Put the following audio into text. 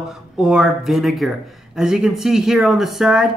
or vinegar. As you can see here on the side,